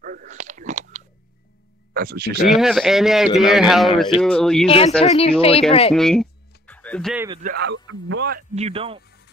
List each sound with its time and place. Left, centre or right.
0.0 s a sound: right
2.0 s speech: right
2.4 s speech: centre
4.6 s speech: centre
5.9 s music: centre
7.4 s speech: right; by 9.0 s centre